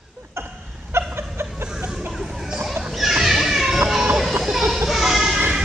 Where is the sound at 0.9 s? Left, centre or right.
Right.